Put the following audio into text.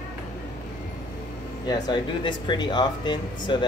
Yeah, so I do this pretty often so